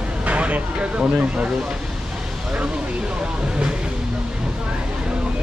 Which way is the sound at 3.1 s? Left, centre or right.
Right.